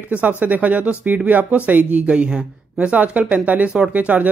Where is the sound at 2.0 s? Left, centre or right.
Right.